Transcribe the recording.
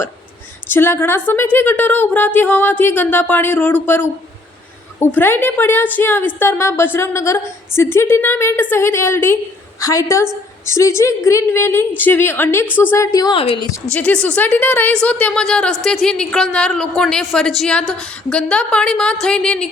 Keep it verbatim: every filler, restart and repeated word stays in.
છેલ્લા ઘણા સમયથી ગટરો ઉભરાતી હોવાથી ગંદા પાણી રોડ ઉપર ઉ- ઉભરાઈને પડ્યા છે. આ વિસ્તારમાં બજરંગનગર, સિદ્ધિ ટીનામેન્ટ સહિત એલડી હાઇટસ, શ્રીજી ગ્રીન વેલી જેવી અનેક સોસાયટીઓ આવેલી છે, જેથી સોસાયટીના રહીશો તેમજ આ રસ્તેથી નીકળનાર લોકોને ફરજિયાત ગંદા પાણીમાં થઈને.